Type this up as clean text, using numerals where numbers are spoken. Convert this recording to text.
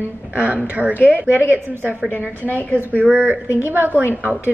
Target. We had to get some stuff for dinner tonight because we were thinking about going out to